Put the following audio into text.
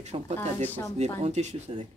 شامبان تاع ديكوس ديال anti-chute هذاك.